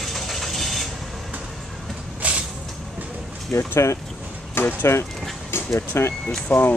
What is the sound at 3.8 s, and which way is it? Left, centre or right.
Speech, left.